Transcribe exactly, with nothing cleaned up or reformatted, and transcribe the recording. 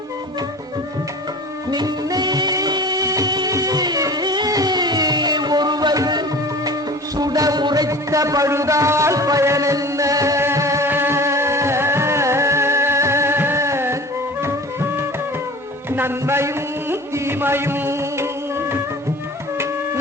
நின்னை ஒருவர் சுட உரைத்த பழுதால் பயனென்ன? நன்மையும் தீமையும்.